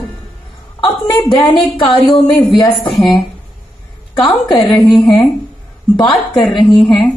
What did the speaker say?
अपने दैनिक कार्यों में व्यस्त हैं, काम कर रहे हैं, बात कर रहे हैं।